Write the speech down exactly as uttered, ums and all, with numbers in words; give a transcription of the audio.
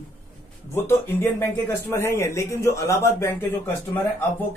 वो तो Indian bank के कस्टमर हैं ही है, लेकिन जो इलाहाबाद बैंक के जो कस्टमर है अब वो।